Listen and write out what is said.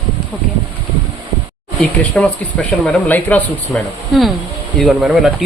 ఈ క్రిస్మస్ కి special madam, Lycra suits madam. ఇదిగోండి మేడం, ఇలా.